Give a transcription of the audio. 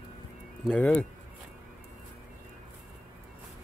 No.